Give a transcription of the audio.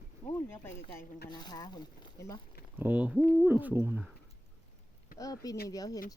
โอ้ เลี้ยวไปไกลๆ พุ่นค่ะ หน้าผาพุ่น เห็นบ่ โอ้โห สูงนะ เออ ปีนี้เดี๋ยวเห็น